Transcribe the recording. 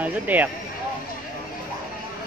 Rất đẹp.